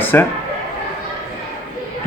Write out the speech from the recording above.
Ise.